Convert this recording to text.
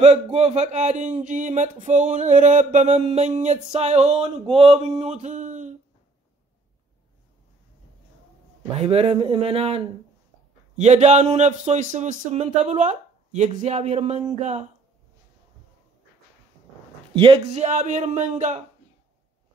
በጎ ፈቃድ እንጂ መጥፎውን ረብ በመመኘት ሳይሆን ጎብኙት። ማህበረ ምዕመናን የዳኑ ነፍሶች ስብስብ ምን ተብሏል? የእግዚአብሔር መንጋ። የእግዚአብሔር መንጋ።